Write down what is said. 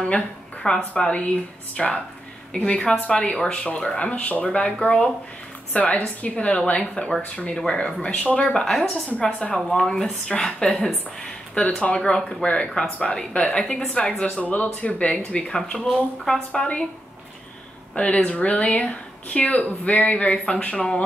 Crossbody strap. It can be crossbody or shoulder. I'm a shoulder bag girl, so I just keep it at a length that works for me to wear it over my shoulder, but I was just impressed at how long this strap is that a tall girl could wear it crossbody. But I think this bag is just a little too big to be comfortable crossbody, but it is really cute, very, very functional.